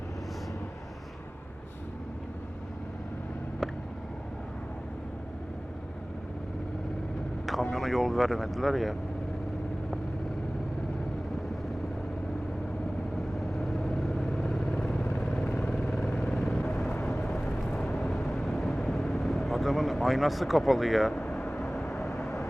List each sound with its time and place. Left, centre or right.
7.4 s speech: centre
13.5 s vehicle: centre
15.5 s vehicle: centre
15.8 s vehicle: centre
22.1 s vehicle: left